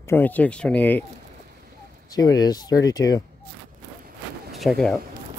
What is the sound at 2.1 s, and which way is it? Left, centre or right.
Speech, centre.